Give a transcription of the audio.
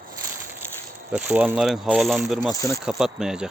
Ve kovanların havalandırmasını kapatmayacak.